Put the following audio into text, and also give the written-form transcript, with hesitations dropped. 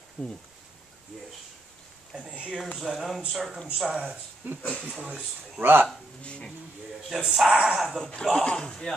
Yes. And here's that uncircumcised Philistine. Right. Yes. Defy the God.